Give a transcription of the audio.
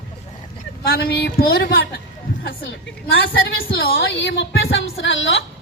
మనం ఈ పోరుబాట అసలు నా సర్వీస్లో ఈ 30 సంవత్సరాల్లో.